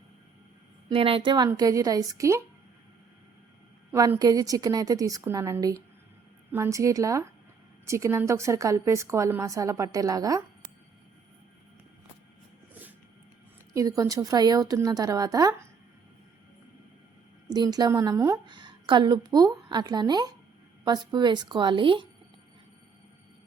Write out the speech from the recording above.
నేనైతే 1 కేజీ రైస్కి 1 KG chicken అయితే తీసుకున్నానండి. మంచిగా ఇట్లా చికెన్ అంతా ఒకసారి కలిపేసుకోవాలి మసాలా పట్టేలాగా. ఇది కొంచెం ఫ్రై అవుతున్న తర్వాత దీంట్లో మనము కల్లుప్పు అట్లానే పసుపు వేసుకోవాలి.